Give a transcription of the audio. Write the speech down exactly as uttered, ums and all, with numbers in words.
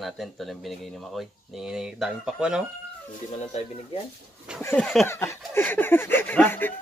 Natin, ito lang binigay ni Makoy. Hindi, daming pakwan, no? Hindi man lang tayo binigyan.